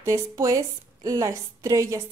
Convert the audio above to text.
Después la estrella.